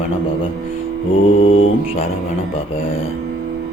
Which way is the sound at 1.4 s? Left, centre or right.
Left.